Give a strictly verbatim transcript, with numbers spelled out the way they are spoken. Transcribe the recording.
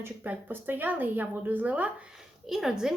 п'ять постояли, я воду злила і родзинки.